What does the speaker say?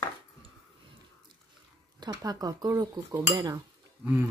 ထီၣ်ဖးကီးကိၢ်ရိၣ်ကိးကိးဘဲနီၤ.